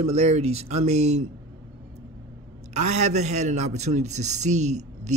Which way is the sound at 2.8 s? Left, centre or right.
Right.